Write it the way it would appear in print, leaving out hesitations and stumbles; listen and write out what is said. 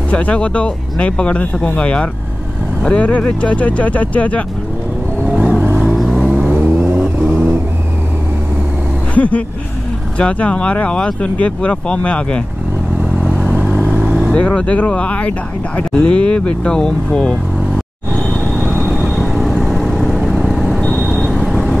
चाचा को तो नहीं पकड़ने सकूंगा यार। अरे अरे अरे चाचा चाचा चाचा। चाचा हमारे आवाज़ सुन के पूरा फॉर्म में आ गए। देख रहे हो, देख रहे हो, आइट आइट आइट ले बेटा ओम फो।